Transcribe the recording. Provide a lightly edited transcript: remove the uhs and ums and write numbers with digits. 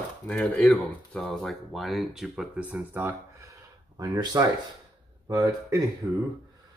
And they had 8 of them. So I was like, why didn't you put this in stock on your site? But anywho,